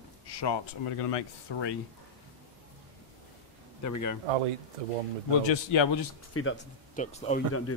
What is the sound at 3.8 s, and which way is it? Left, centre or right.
Speech, left.